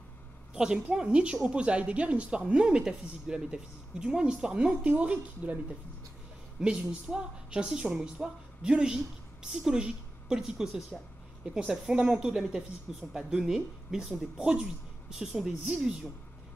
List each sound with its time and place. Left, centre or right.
0.6 s a woman's voice: centre
6.6 s a woman's voice: centre